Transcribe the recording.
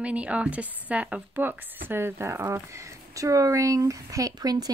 Mini artist set of books. So there are drawing, printing.